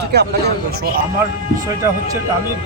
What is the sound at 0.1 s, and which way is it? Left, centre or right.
Speech, right.